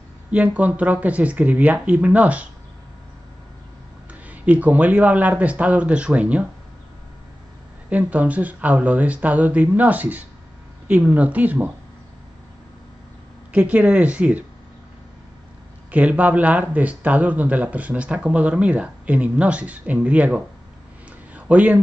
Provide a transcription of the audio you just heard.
Y encontró que se escribía hipnos. Y como él iba a hablar de estados de sueño, entonces habló de estados de hipnosis, hipnotismo. ¿Qué quiere decir? Que él va a hablar de estados donde la persona está como dormida, en hipnosis, en griego. Hoy en